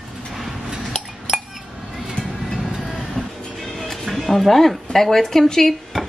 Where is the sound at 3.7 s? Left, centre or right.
Centre.